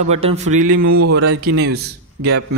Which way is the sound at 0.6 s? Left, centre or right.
Right.